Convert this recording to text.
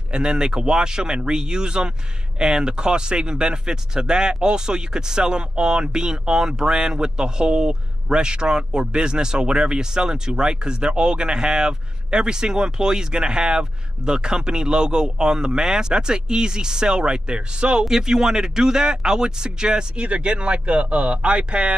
And then they could wash them and reuse them, and the cost saving benefits to that. Also, you could sell them on being on brand with the whole restaurant or business or whatever you're selling to, right? Because they're all gonna have, every single employee is gonna have the company logo on the mask. That's an easy sell right there. So if you wanted to do that, I would suggest either getting like a iPad.